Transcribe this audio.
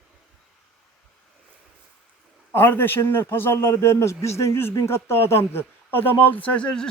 Ardeşenler pazarları beğenmez. Bizden 100.000 kat daha adamdır. Adam aldı.